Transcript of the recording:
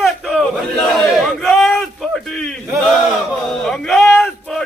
Congress party, Congress party.